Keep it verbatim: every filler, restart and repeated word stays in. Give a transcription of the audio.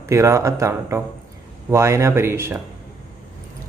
ഖിറാഅത്താണ് കേട്ടോ, വായനാ പരീക്ഷ.